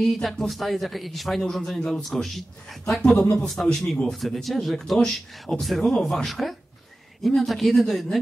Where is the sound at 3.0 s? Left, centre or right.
Centre.